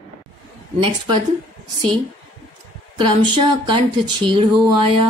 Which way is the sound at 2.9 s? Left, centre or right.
Centre.